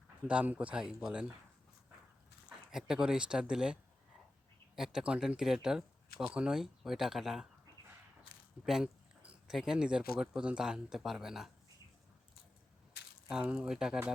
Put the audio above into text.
দাম কোথায় বলেন? একটা করে স্টার দিলে একটা কন্টেন্ট ক্রিয়েটর কখনোই ওই টাকাটা ব্যাংক থেকে নিজের পকেট পর্যন্ত আনতে পারবে না, কারণ ওই টাকাটা।